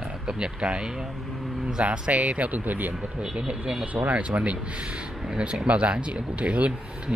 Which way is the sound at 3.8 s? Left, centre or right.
Right.